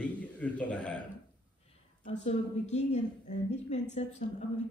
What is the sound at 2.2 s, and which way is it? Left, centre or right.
A woman's voice, left.